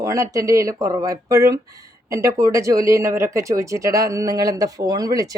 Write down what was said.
Phone attend ചെയ്യൽ കുറവാണ്. എപ്പോഴും എൻ്റെ കൂടെ ജോലി ചെയ്യുന്നവരൊക്കെ ചോദിച്ചിട്ടടാ നിങ്ങളെന്താ ഫോൺ വിളിച്ച.